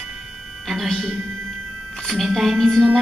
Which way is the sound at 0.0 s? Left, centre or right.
Centre.